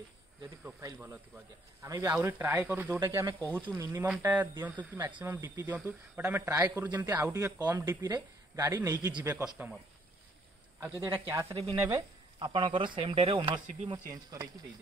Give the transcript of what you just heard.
ଯଦି ପ୍ରୋଫାଇଲ୍ ଭଲ ଥିବ ଆଜ୍ଞା। ଆମେ ବି ଆହୁରି ଟ୍ରାଏ କରୁ, ଯେଉଁଟାକି ଆମେ କହୁଛୁ ମିନିମମ୍ଟା ଦିଅନ୍ତୁ କି ମ୍ୟାକ୍ସିମମ୍ ଡିପି ଦିଅନ୍ତୁ, ବଟ୍ ଆମେ ଟ୍ରାଏ କରୁ ଯେମିତି ଆଉ ଟିକେ କମ୍ ଡିପିରେ ଗାଡ଼ି ନେଇକି ଯିବେ କଷ୍ଟମର। ଆଉ ଯଦି ଏଇଟା କ୍ୟାସ୍ରେ ବି ନେବେ, ଆପଣଙ୍କର ସେମ୍ ଡେରେ ଓନରସିପ୍ ବି ମୁଁ ଚେଞ୍ଜ କରେଇକି ଦେଇଦେବି।